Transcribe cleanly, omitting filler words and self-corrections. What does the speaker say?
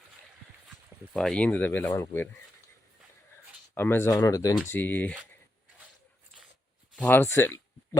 ಅಲ್ಪ ಈಂದದ ಬೇಲೆ ಮನ್ಪುವೆರ್. ಅಮೆಜಾನ್ ಒಂಜಿ ಪಾರ್ಸೆಲ್.